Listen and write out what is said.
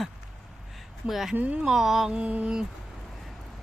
เหมือนมอง